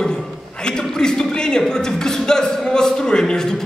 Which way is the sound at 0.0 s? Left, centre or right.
Centre.